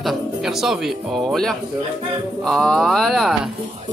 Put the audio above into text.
Quero só ver. Olha. Olha.